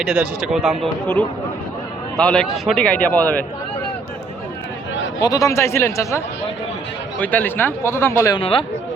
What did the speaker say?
Idea দেওয়ার চেষ্টা করবো, দাম তো করুক, তাহলে একটা সঠিক আইডিয়া পাওয়া যাবে। কত দাম চাইছিলেন চাচা? 45 না? কত দাম বলে ওনারা?